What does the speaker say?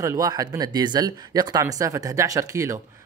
الواحد من الديزل يقطع مسافة 11 كيلو.